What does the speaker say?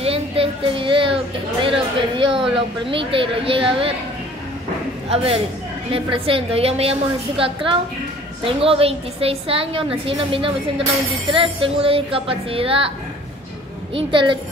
Este video que espero que Dios lo permite y lo llegue a ver. A ver, me presento, yo me llamo Jesús Cacao, tengo 26 años, nací en 1993, tengo una discapacidad intelectual.